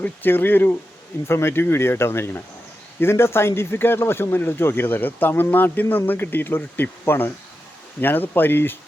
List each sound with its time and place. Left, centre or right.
0.0 s speech: left